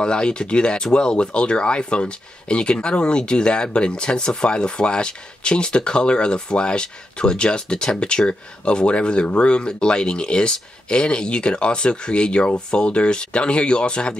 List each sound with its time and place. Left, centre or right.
0.0 s speech: left